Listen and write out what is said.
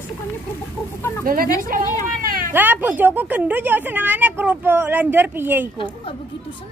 Sukanya kerupuk-kerupukan aku. Lah tadi cowokmu mana? Lah bojoku gendut ya senengane kerupuk. Lanjur piye iku? Aku nggak begitu seneng.